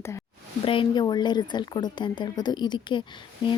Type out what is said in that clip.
ಬ್ರೈನ್ಗೆ ಒಳ್ಳೆ ರಿಸಲ್ಟ್ ಕೊಡುತ್ತೆ ಅಂತ ಹೇಳ್ಬೋದು. ಇದಕ್ಕೆ.